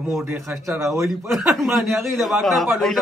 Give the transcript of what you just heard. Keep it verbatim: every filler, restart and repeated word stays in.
مور ډېر خسته راولي په ځان باندې، هغې له به ټپه.